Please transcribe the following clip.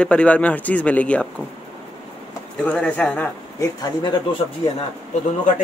परिवार में हर चीज़ मिलेगी आपको। देखो सर ऐसा है ना, एक थाली में अगर दो सब्जी है ना तो दोनों का।